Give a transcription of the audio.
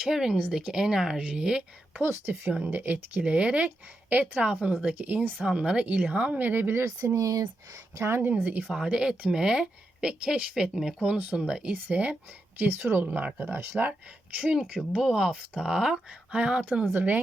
Çevrenizdeki enerjiyi pozitif yönde etkileyerek etrafınızdaki insanlara ilham verebilirsiniz. Kendinizi ifade etme ve keşfetme konusunda ise cesur olun arkadaşlar. Çünkü bu hafta hayatınızı renk